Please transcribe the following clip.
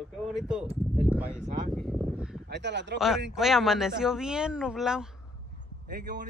Qué bonito el paisaje. Ahí está la troca. Hoy amaneció bien nublado. Qué bonito.